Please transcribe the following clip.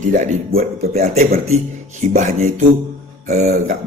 Tidak dibuat PPAT berarti hibahnya itu nggak.